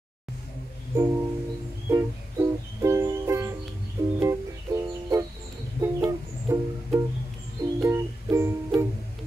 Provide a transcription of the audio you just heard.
(no speech)